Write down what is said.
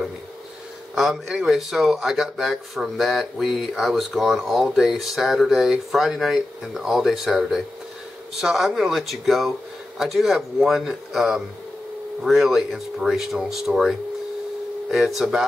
I mean. Anyway, so I got back from that. I was gone all day Saturday, Friday night, and all day Saturday. So I'm going to let you go. I do have one really inspirational story. It's about